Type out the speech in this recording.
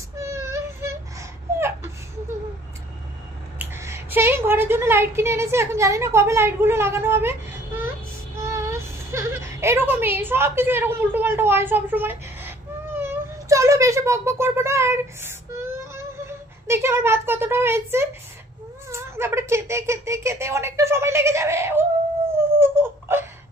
সেই ঘরের জন্য লাইট কিনে এনেছি, এখন জানি না কবে লাইটগুলো লাগানো হবে। এরকমই সব কিছু এরকম উল্টো পাল্টো হয় সব সময়। চলো বেশি বক বক করবো না, আর দেখি আমার ভাত কতটা হয়েছে। তারপরে খেতে খেতে খেতে অনেকটা সময় লেগে যাবে।